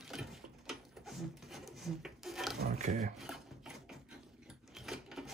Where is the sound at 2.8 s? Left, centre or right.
Right.